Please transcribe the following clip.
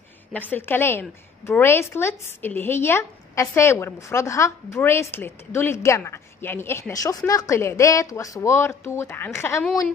نفس الكلام bracelets اللي هي أساور مفردها bracelet، دول الجمع. يعني إحنا شفنا قلادات وسوار توت عنخ آمون.